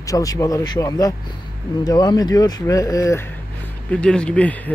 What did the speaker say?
Çalışmaları şu anda devam ediyor ve bildiğiniz gibi.